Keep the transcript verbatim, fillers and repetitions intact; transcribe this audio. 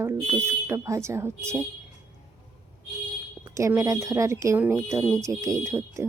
রসুনটা ভাজা হচ্ছে। ক্যামেরা ধরার কেউ নেই, তো নিজেকেই ধরতে।